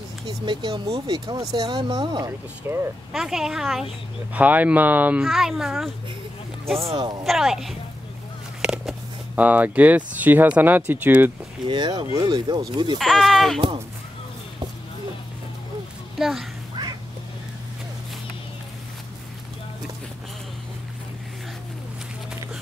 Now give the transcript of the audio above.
He's making a movie. Come and say hi, Mom. You're the star. Okay, hi. Hi, Mom. Hi, Mom. Just throw it. I guess she has an attitude. Yeah, really. That was really fast. Hi, Mom. No.